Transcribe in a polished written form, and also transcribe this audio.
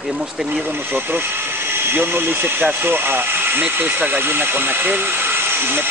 Hemos tenido nosotros, yo no le hice caso a mete esta gallina con aquel y mete.